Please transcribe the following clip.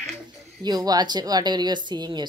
You watch whatever you're seeing.